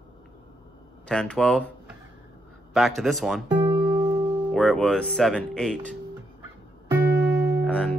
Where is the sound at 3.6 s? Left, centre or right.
Centre.